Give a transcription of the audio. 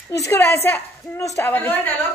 Nu skal du altså. Nu stopper vi.